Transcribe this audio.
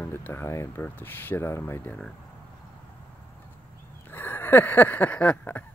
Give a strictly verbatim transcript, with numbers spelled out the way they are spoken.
Turned it to high and burnt the shit out of my dinner.